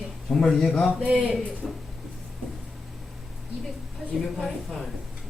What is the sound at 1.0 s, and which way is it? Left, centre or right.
Speech, right.